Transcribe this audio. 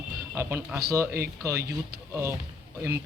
आपण असं एक यूथ.